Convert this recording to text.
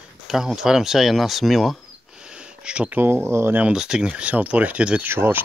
Така, отварям сега една смила, защото няма да стигне. Сега отворих тия двете чувалчета.